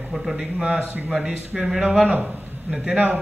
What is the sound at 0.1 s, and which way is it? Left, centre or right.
A man's voice, centre.